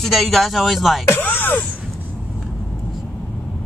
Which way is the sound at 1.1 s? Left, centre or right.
Left.